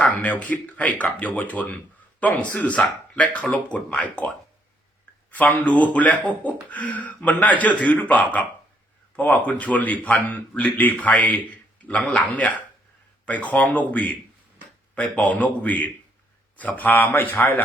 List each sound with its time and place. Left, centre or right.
0.0 s speech: centre
5.3 s speech: left